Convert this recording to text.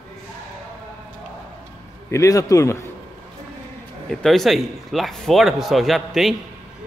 Beleza, turma? Então é isso aí. Lá fora, pessoal, já tem.